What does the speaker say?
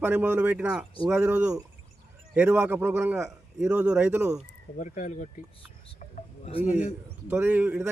పని మొదలుపెట్టిన ఉగాది రోజు ఏరువాక ప్రోగ్రాంగా ఈరోజు రైతులు కొబ్బరికాయలు కొట్టి ఈ తొలి విడత.